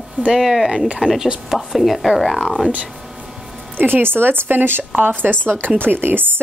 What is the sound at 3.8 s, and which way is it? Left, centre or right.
A woman's voice, right.